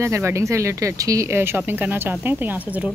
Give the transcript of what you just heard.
अगर वेडिंग से रिलेटेड अच्छी शॉपिंग करना चाहते हैं तो यहाँ से ज़रूर।